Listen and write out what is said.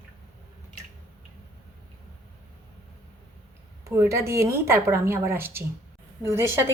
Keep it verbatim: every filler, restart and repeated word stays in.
পুরোটা দিয়ে নিই, তারপর আমি আবার আসছি। দুধের সাথে।